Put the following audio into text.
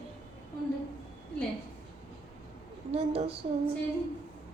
ഉണ്ട് ഇല്ലേ? ഇന്നെന്ത് ദിവസം? ശരി.